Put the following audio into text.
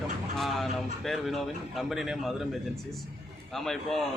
நம்ம பேர் வினோவின், company name மதுரம் agencies. நாம் இப்போ